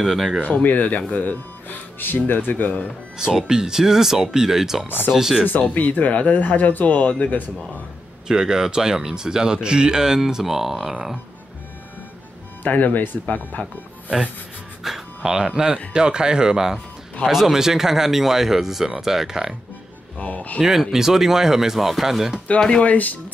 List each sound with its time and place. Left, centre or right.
0.0 s speech: centre
0.6 s speech: left
3.2 s speech: centre
4.8 s speech: left
5.1 s speech: centre
5.8 s speech: left
8.3 s speech: centre
12.6 s speech: left
14.8 s music: centre
15.2 s speech: right
20.2 s speech: left
20.6 s speech: centre
22.8 s speech: left